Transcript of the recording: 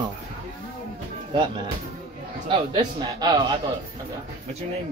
That Matt. Oh, this Matt. Oh, I thought. Okay. What's your name?